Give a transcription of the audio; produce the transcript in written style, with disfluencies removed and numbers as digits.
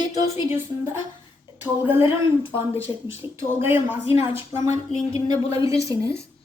Tost videosunda Tolgaların mutfağında çekmiştik. Tolga Yılmaz, yine açıklama linkinde bulabilirsiniz.